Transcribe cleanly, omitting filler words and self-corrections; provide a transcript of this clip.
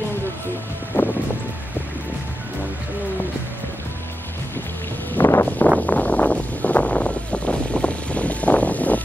Lindo aqui. Muito lindo.